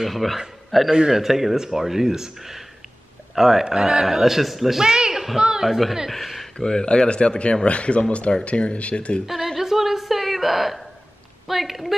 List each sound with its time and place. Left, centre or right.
0.0 s speech: centre
0.8 s a man's voice: centre
6.6 s speech: left
9.2 s a woman's voice: centre
9.6 s a sound: centre
11.4 s speech: centre